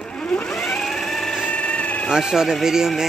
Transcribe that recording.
I saw the video.